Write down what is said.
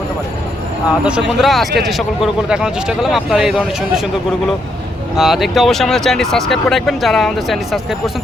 হতে পারে। দর্শক বন্ধুরা, আজকে যে সকল গরুগুলো দেখানোর চেষ্টা করলাম, আপনারা এই ধরনের সুন্দর সুন্দর গরুগুলো দেখতে অবশ্যই আমাদের চ্যানেলটি সাবস্ক্রাইব করে রাখবেন। যারা আমাদের চ্যানেলটি সাবস্ক্রাইব করছেন।